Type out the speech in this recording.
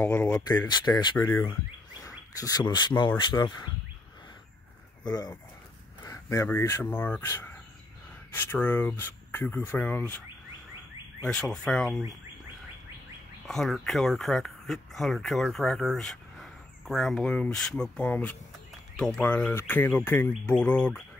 A little updated stash video, just some of the smaller stuff. But navigation marks, strobes, cuckoo fountains, nice little fountain, 100 killer crackers, ground blooms, smoke bombs, don't buy those, Candle King, Bulldog.